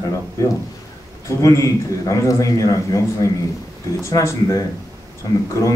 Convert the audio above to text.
잘 봤고요. 두 분이 그 남은선 선생님이랑 김영수 선생님이 되게 친하신데 저는 그런.